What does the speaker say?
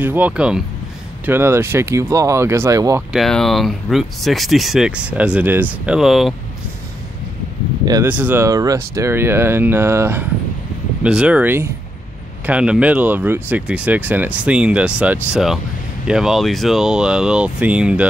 Welcome to another shaky vlog as I walk down Route 66 as it is. Hello. Yeah, this is a rest area in Missouri, kind of the middle of Route 66, and it's themed as such. So you have all these little themed